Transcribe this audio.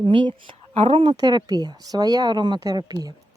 Ароматерапія, своя ароматерапія.